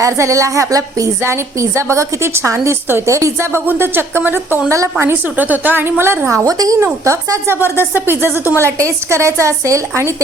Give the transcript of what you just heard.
तयार झालेला आहे आपला पिझ्झा आणि पिझ्झा बघा किती छान दिसतोय ते. पिझ्झा बघून तर चक्क माझ्या तोंडाला पाणी सुटत होतं आणि मला राहतही नव्हतं. असाच जबरदस्त पिझ्झा जर तुम्हाला टेस्ट करायचा असेल आणि.